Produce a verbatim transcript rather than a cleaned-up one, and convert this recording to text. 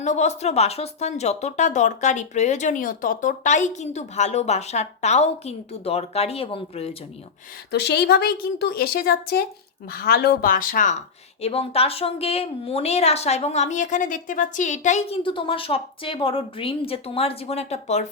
অন্নবস্ত্র বাসস্থান যতটা দরকারি, প্রয়োজনীয়, ততটাই কিন্তু ভালোবাসাটাও কিন্তু দরকারি এবং প্রয়োজনীয়। তো সেইভাবেই কিন্তু এসে যাচ্ছে ভালোবাসা এবং তার সঙ্গে মনের আশা। এবং আমি এখানে দেখতে পাচ্ছি এটাই কিন্তু তোমার সবচেয়ে বড় ড্রিম, যে তোমার জীবনে একটা।